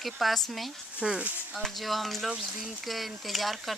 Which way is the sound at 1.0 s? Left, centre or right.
Centre.